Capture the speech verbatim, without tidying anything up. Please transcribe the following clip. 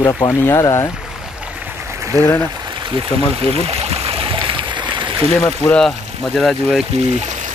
पूरा पानी आ रहा है, देख रहे हैं ना ये समरसेबुल। चलिए मैं पूरा मजरा जो है कि।